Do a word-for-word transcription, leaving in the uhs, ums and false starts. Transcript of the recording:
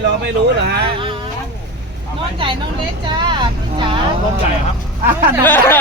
เราไม่รู้เหรอฮะ น้องใหญ่น้องเล็กจ้าพี่จ๋า นมใหญ่ครับ